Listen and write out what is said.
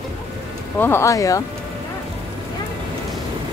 Oh, ya.